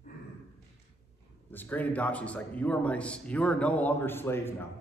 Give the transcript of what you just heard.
This great adoption, he's like, you are no longer slaves now.